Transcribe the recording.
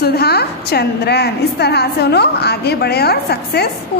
सुधा चंद्रन। इस तरह से उन्होंने आगे बढ़े और सक्सेस हुए।